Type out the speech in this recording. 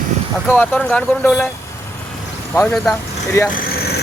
अख्खं वातावरण घाण करून ठेवलं आहे. पाहू शकता एरिया.